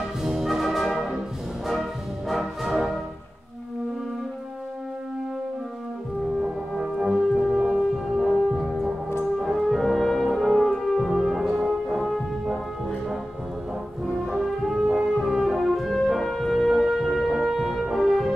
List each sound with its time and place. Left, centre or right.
0.2 s brass instrument: centre
6.8 s brass instrument: centre
8.2 s music: centre
9.4 s french horn: centre
14.2 s brass instrument: centre
16.7 s brass instrument: centre